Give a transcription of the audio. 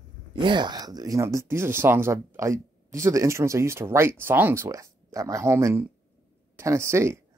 Yeah, you know, these are the songs these are the instruments I used to write songs with at my home in Tennessee.